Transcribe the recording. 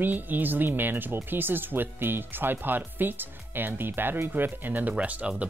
Three easily manageable pieces with the tripod feet and the battery grip and then the rest of the